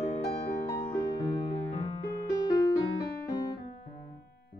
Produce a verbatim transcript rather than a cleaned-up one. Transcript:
(no speech)